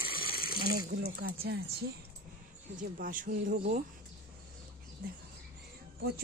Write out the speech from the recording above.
অনেকগুলো কাঁচা আছে, এই যে বাসন ধোবো। দেখো।